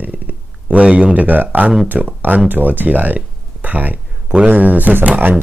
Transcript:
我也用这个安卓机来拍，不论是什么安。